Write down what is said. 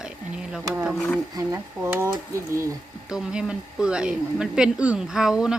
อันนี้เราก็ต้อง ให้มันโฟดดี ต้มให้มันเปื่อย มันเป็นอึ่งเผานะ